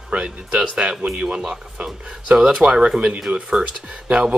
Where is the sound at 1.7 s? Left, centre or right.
Right.